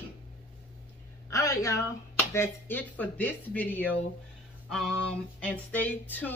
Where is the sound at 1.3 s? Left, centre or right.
Centre.